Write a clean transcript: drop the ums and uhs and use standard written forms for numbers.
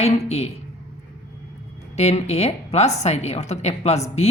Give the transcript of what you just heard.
A, tan A plus sine A, অর্থাৎ এ plus B.